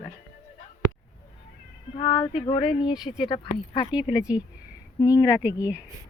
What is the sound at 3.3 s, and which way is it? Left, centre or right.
Speech, centre.